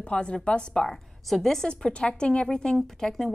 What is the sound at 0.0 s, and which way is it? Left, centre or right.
Speech, left.